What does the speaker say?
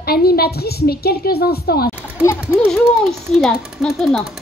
Animatrice, mais quelques instants. Nous jouons ici, là, maintenant.